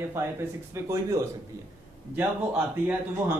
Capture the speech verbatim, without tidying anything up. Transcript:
Five पे, six पे, कोई भी हो सकती है। जब वो आती है तो वो हम।